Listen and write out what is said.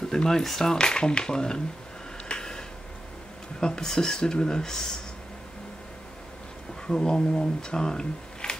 But they might start to complain if I persisted with this for a long, long time.